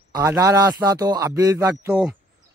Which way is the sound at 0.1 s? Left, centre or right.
Centre.